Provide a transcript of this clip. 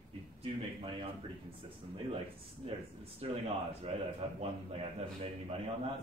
you do make money on pretty consistently. Like there's Sterling Oz, right? I've had one, like I've never made any money on that.